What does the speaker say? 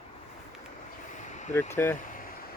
이렇게.